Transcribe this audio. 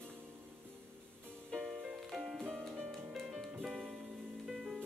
(no speech)